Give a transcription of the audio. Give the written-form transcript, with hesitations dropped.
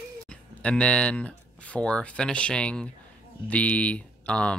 And then for finishing the